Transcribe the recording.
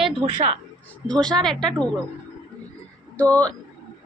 ধোসার একটা টুকরো। তো।